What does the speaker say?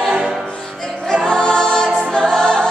That God's love.